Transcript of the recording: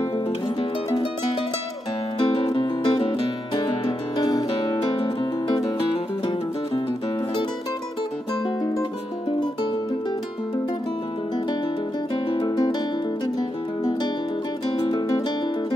(no speech)